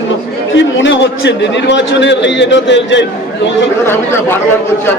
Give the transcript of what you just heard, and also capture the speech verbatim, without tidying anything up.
কি মনে হচ্ছে নির্বাচনের এই এটাতে যে আমি তো বারবার বলছি।